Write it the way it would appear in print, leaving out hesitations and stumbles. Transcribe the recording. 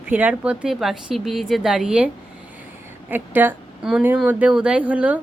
ফেরার পথে পাকশি ব্রিজে দাঁড়িয়ে একটা মনের মধ্যে উদয় হলো।